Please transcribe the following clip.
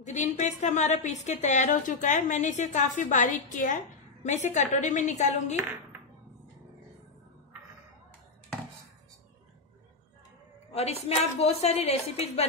Green pest हमारा piece के तैयार हो चुका है। मैंने इसे काफी बारीक किया है। मैं इसे कटोरी में निकालूंगी और इसमें आप बहुत सारी रेसिपीज बना।